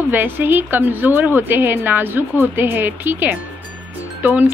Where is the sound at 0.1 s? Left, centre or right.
Right.